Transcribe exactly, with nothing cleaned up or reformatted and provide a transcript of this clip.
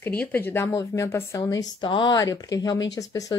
Escrita, de dar movimentação na história, porque realmente as pessoas